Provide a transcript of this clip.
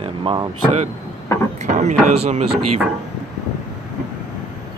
And Mom said, communism is evil.